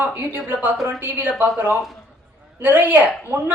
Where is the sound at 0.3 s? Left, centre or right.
Right.